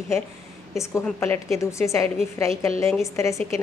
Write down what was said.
है। इसको हम पलट के दूसरे साइड भी फ्राई कर लेंगे। इस तरह से।